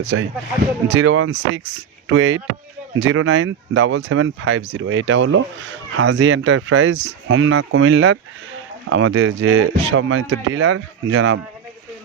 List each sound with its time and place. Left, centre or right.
0.0 s speech: right
9.5 s speech: right
9.8 s speech: right